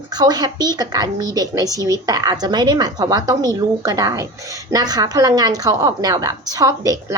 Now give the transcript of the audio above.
เขา happy กับการมีเด็กในชีวิต แต่อาจจะไม่ได้หมายความว่าต้องมีลูกก็ได้นะคะ พลังงานเขาออกแนวแบบชอบเด็ก